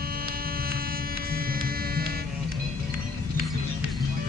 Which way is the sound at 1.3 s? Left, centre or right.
Right.